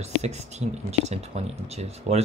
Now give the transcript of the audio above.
16 inches and 20 inches. What is